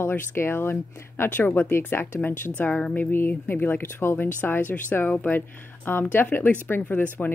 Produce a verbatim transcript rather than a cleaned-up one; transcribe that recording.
Scale. I'm not sure what the exact dimensions are, maybe maybe like a twelve inch size or so, but um, definitely spring for this one.